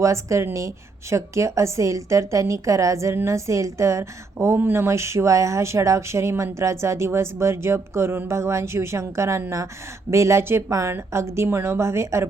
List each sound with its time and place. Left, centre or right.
0.0 s a woman's voice: right